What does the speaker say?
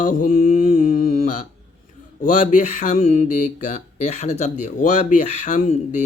আল্লাহুম্মা ওয়া বিহামদিকা, এই হাতে চাপ দিয়ে ওয়া বিহামদি।